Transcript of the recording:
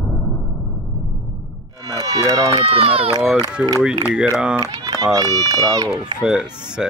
Metieron el primer gol Chuy Higuera al Prado FC.